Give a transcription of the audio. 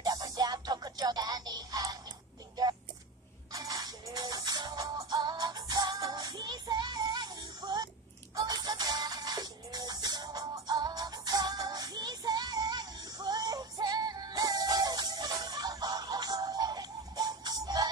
이 사랑이 불고 있어. 수 없어. 이 사랑이 불타는.